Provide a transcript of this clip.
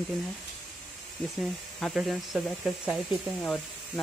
Canteen है जिसमें यहाँ पे सब बैठ कर चाय पीते हैं और।